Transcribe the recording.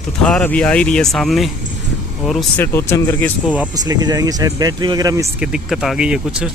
तो थार अभी आ ही रही है सामने और उससे टोचन करके इसको वापस लेके जाएंगे। शायद बैटरी वगैरह में इसकी दिक्कत आ गई है कुछ।